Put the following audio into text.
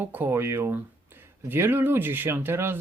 Pokoju. Wielu ludzi się teraz